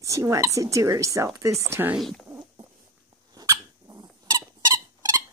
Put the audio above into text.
She wants it to herself this time.